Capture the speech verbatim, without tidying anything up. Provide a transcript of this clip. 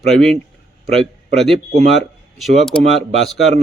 Praveen, ಪ್ರ ಪ್ರದೀಪ್ ಕುಮಾರ್, ಶಿವಕುಮಾರ್, ಭಾಸ್ಕರ್.